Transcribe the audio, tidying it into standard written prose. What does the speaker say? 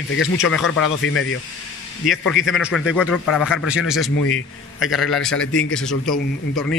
Que es mucho mejor para 12 y medio. 10 por 15 menos 44 para bajar presiones es muy... Hay que arreglar ese aletín que se soltó un tornillo.